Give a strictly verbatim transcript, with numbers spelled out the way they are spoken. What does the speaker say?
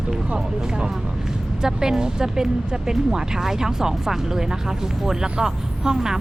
ขอบหรือกลาง จะเป็นจะเป็นจะเป็นหัวท้ายทั้งสองฝั่งเลยนะคะ ทุกคนแล้วก็ห้องน้ำ